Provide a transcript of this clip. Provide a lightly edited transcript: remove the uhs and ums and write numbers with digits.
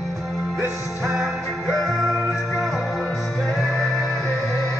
This time the girl is gonna stay.